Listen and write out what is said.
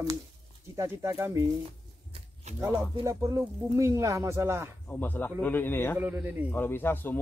Cita-cita kami, kalau bila perlu booming lah masalah kelulut ini ya. Kelulut ini. Kalau bisa semua.